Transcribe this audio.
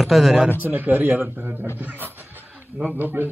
ಬರ್ತಾ ಇದ್ದಾರೆ ಯಾರು? ಕರಿ.